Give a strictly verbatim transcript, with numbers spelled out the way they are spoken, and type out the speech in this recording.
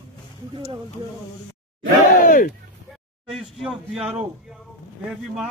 The history of B R O, where we mark.